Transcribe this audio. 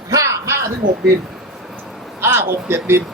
5 ถึง 6 มิล 5 6 7 มิล